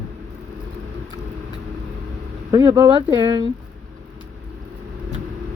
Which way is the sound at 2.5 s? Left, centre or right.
Centre.